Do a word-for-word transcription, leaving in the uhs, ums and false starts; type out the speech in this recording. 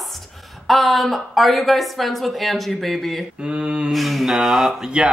Um, are you guys friends with Angie Baby? Mm, no. Yeah.